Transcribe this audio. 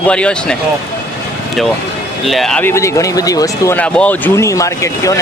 ઉભા રહ્યો છે ને, જો એટલે આવી બધી ઘણી બધી વસ્તુઓના બહુ જૂની માર્કેટ કયો ને.